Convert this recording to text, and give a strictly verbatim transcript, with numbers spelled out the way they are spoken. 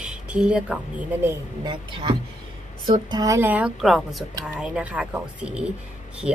ที่เลือกกล่องนี้นั่นเองนะคะ สุดท้ายแล้วกล่องสุดท้ายนะคะ กล่องสีเขียว